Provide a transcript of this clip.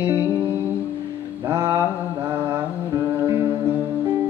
Da da.